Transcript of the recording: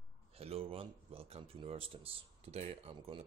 Hello everyone, welcome to Universiteams. Today I'm gonna